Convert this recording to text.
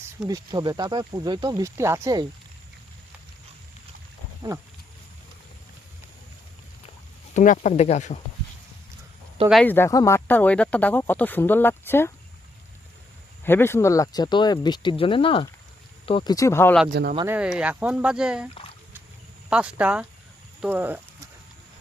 বৃষ্টি হবে, তারপরে পুজোয় তো বৃষ্টি আছেই না। তুমি এক পাক দেখে আসো। তো গাইজ দেখো মাঠটার ওয়েদারটা দেখো কত সুন্দর লাগছে, হেভি সুন্দর লাগছে। তো বৃষ্টির জন্য না তো কিছুই ভালো লাগছে না। মানে এখন বাজে 5টা, তো।